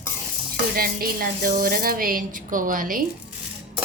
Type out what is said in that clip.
చూడండి, ఇలా దోరగా వేయించుకోవాలి.